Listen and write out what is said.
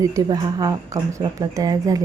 इथे पहा, हा अख्खा मसूर आपला तयार झाले.